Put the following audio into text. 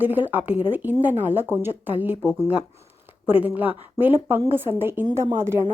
உதவிகள் அப்படிங்கிறது இந்த நாளில் கொஞ்சம் தள்ளி போகுங்க. புரியுதுங்களா? மேலும் பங்கு சந்தை இந்த மாதிரியான